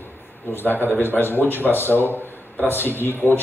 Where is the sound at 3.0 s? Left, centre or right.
Left.